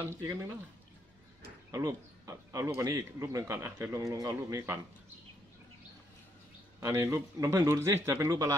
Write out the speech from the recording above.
อีกอันหนึ่งนะ เอารูปอันนี้อีกรูปหนึ่งก่อนอ่ะเดี๋ยวลงเอารูปนี้ก่อน อันนี้รูปน้ำผึ้งดูสิจะเป็นรูปอะไร